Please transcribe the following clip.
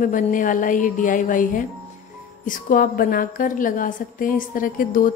में बनने वाला ये DIY है। इसको आप बनाकर लगा सकते हैं। इस तरह के दो।